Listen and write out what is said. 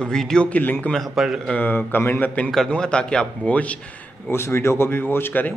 Video की link मैं यहाँ पर कमेंट में पिन कर दूंगा ताकि आप उस वीडियो को भी वॉच करें।